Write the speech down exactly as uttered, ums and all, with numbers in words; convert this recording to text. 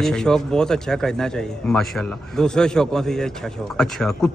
ये शौक बहुत अच्छा करना चाहिए। माशाल्लाह। दूसरे शौकों से ये अच्छा शौक है। अच्छा।